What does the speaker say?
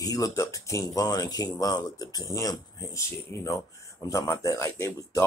He looked up to King Von, and King Von looked up to him and shit, you know. I'm talking about that, like they was